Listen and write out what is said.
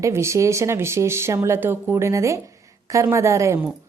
అంటే విశేషణ విశేషములతో కూడినదే కర్మధారయము.